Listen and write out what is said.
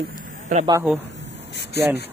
Trabaho. Yan.